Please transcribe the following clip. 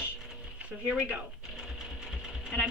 So here we go. And I'm